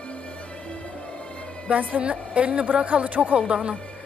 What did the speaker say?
Ben senin elini bırakalı çok oldu ana.